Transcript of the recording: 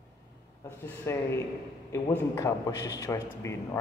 Let's just say it wasn't Kyle Busch's choice to be in.